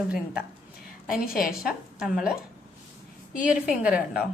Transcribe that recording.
വൃന്ദ. അതിന് ശേഷം നമ്മൾ ഈ ഒരു ഫിംഗർ കണ്ടോ?